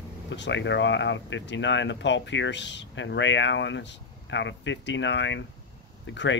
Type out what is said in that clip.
Looks like they're all out of 59. The Paul Pierce and Ray Allen is out of 59. The Craig